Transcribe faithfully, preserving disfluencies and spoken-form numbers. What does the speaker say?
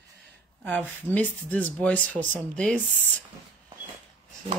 I've missed these boys for some days. So.